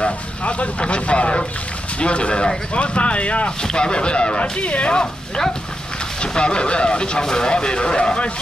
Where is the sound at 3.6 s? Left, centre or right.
Left.